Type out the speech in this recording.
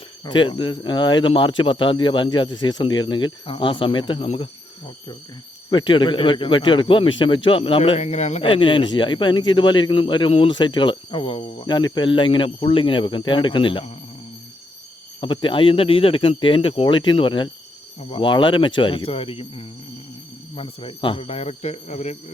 അതായത് മാർച്ച് 10-ാം തീയതി 15-ാം തീയതി സീസൺ തീരുന്നെങ്കിൽ ആ സമയത്ത് നമുക്ക് ഓക്കെ ഓക്കെ വെട്ടിയെടുക്കുക, മിഷൻ വെച്ചോ, നമ്മൾ എങ്ങനെയാണെങ്കിലും എങ്ങനെയാണ് ചെയ്യുക. ഇപ്പോൾ എനിക്ക് ഇതുപോലെ ഇരിക്കുന്ന ഒരു 3 സൈറ്റുകൾ ഉവ്വ ഉവ്വ ഞാനിപ്പോൾ എല്ലാം ഇങ്ങനെ ഫുള്ളിങ്ങനെ വെക്കും, തേനെടുക്കുന്നില്ല. അപ്പോൾ എന്നിട്ട് ഇതെടുക്കുന്ന തേന്റെ ക്വാളിറ്റി എന്ന് പറഞ്ഞാൽ വളരെ മെച്ചമായിരിക്കും. മെച്ചമായിരിക്കും. മനസ്സിലായി. ഡയറക്റ്റ് അവർ.